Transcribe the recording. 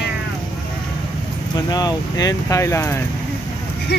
Manao in Thailand.